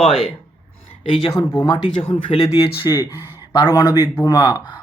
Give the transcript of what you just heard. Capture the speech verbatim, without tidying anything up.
এই যখন বোমাটি যখন ফেলে দিয়েছে, পারমাণবিক বোমা।